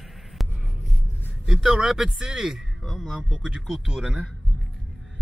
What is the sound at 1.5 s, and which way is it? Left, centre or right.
Speech, centre.